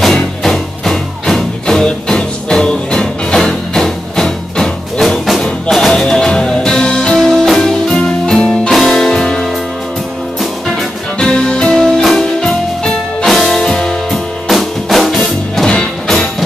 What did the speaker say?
The curtain is falling over my eyes.